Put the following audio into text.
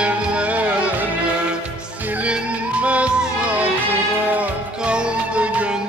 Yerlere silinmez hatıra kaldı.